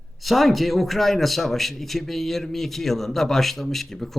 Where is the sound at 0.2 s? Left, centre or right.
Centre.